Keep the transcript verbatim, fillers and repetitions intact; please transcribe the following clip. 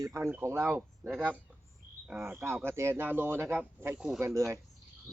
ตภัณฑ์ของเรานะครับ อ่าก้าวเกษตรนาโนนะครับ ใช้คู่กันเลย